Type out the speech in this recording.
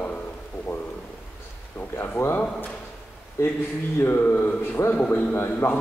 Pour donc à voir. Et puis voilà, bon, bah, il m'a.